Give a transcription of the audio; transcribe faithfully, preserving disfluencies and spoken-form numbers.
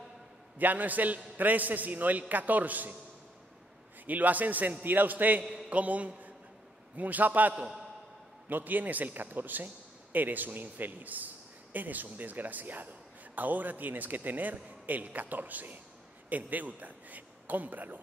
Ya no es el trece, sino el catorce. Y lo hacen sentir a usted como un, un zapato. No tienes el catorce, eres un infeliz, eres un desgraciado. Ahora tienes que tener el catorce. Endeuda, cómpralo.